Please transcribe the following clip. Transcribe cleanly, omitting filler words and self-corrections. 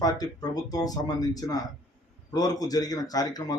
Party ప్రభుత్వం సంబంధించిన ఇప్పటివరకు జరిగిన కార్యక్రమాలు.